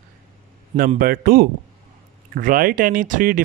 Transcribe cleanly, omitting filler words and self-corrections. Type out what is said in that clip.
Number 2. Write any three